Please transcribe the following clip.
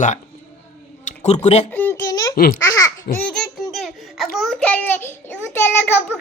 ಕುರ್ಕುರೆ. ತಿಂತೀನಿ. ಆಹಾ, ಇದು ತಿಂತೀನಿ. ಊಟಲ್ಲ ಊಟೆಲ್ಲ ಗಬ್ಬು.